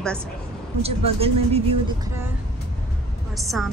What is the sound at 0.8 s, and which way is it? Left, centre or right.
Speech, centre.